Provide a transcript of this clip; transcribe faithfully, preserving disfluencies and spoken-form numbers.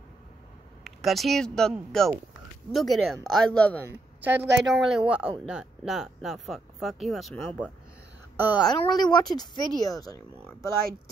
Cause he's the GOAT. Look at him. I love him. Sadly, I don't really watch. Oh, not, not, not fuck. Fuck you, S M L, but uh, I don't really watch his videos anymore. But I